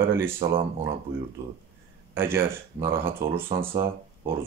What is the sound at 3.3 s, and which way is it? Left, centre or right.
Speech, right.